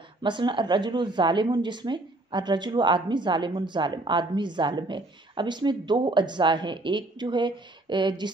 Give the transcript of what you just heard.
मसलन अर्रजुल ज़ालिमुन, जिसमें अर्रजुल आदमी, ज़ालिमुन ज़ालिम, आदमी ज़ालिम है। अब इसमें दो अज्जा हैं, एक जो है जिस।